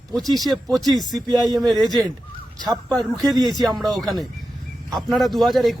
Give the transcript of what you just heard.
25-এ 25 CPIM এর agent ছাপ্পা রুখে দিয়েছি আমরা ওখানে। আপনারা 2021।